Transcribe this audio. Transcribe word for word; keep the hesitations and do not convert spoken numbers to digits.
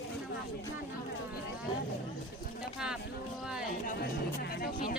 เจ้าภาพด้วย โชคดี.